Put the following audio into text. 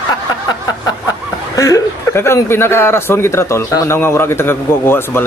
Kag ang pinakarason gid ra, tol, kung ano nga wara gid tana gagwa-gwa sa balay.